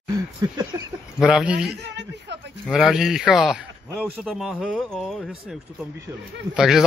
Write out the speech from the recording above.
Mravní výchova. No já už to tam má H, O, jasně, už to tam píše. No. Takže.